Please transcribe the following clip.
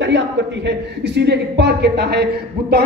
दरियाफ्त करती है। इसीलिए इकबाल कहता है, बुतान।